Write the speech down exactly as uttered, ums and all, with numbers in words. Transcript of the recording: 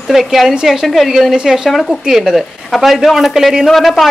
വെക്കുക. അതിന് ശേഷം കഴുകിയതിന് ശേഷമാണ് കുക്ക് ചെയ്യേണ്ടത്. അപ്പോൾ ഇത് ഉണക്കലരി എന്ന് പറഞ്ഞാൽ.